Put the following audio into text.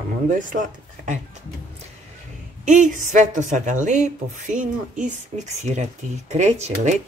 Onda je sladak, eto. I sve to sada lepo, fino izmiksirati. Kreće.